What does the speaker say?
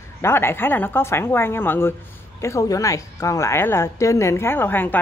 Đó, đại khái là nó có phản quang nha mọi người. Cái khu chỗ này, còn lại là trên nền khác là hoàn toàn.